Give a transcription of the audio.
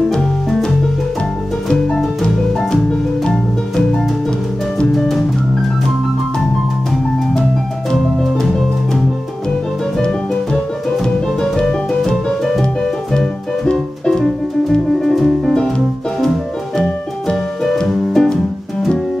(no speech)